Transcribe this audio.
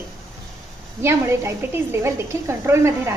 यामुळे diabetes level देखील कंट्रोलमध्ये राहते.